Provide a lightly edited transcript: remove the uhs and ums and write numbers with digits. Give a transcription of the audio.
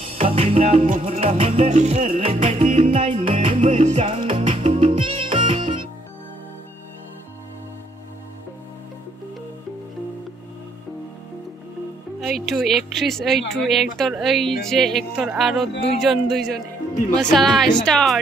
बाख्रिना महरा हले ओरैबायदि नायनो मोजां। এইটো actress, এইটো actor, এই যে actor, আরো দুইজন দুইজন। मोसानाय start.